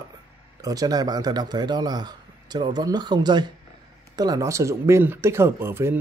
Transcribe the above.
Ở trên này bạn có thể đọc thấy đó là chế độ rót nước không dây, tức là nó sử dụng pin tích hợp ở bên.